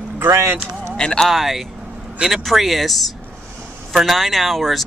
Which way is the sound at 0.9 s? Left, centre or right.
Centre.